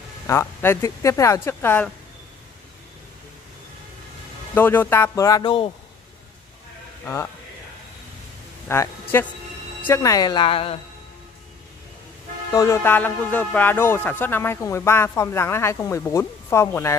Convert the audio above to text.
Đó, đây tiếp theo chiếc Toyota Prado. Đó. Đấy, chiếc này là Toyota Land Cruiser Prado sản xuất năm 2013, form dáng là 2014, form của này.